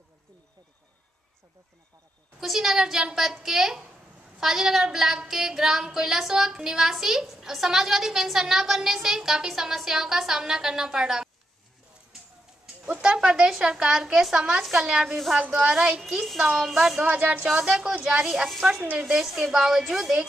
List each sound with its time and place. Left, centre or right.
2.4 s a woman's voice: centre
13.0 s a woman's voice: centre
15.0 s a woman's voice: centre
15.6 s a woman's voice: centre
16.0 s a woman's voice: centre
17.0 s a woman's voice: right
17.5 s a woman's voice: centre